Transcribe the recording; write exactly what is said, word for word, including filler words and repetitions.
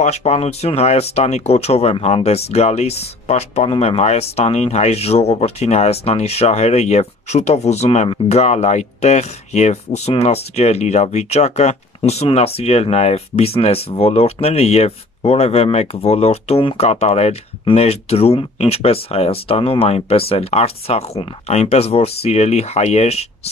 Պաշտպանություն Հայաստանի կոչով եմ հանդես գալիս, պաշտպանում եմ Հայաստանին, հայ ժողովրդին, Հայաստանի շահերը եւ շուտով ուզում եմ գալ այդտեղ եւ ուսումնասիրել իրավիճակը, ուսումնասիրել նաեւ բիզնես ոլորտները եւ որևէ մեկ ոլորտում կատարել ներդրում ինչպես Հայաստանում, այնպես էլ Արցախում։ Այնպես որ, սիրելի հայեր,